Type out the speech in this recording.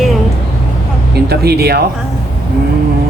กินแต่พี่เดียว